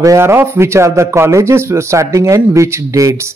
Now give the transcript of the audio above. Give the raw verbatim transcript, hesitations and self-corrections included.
Aware of which are the colleges starting and which dates.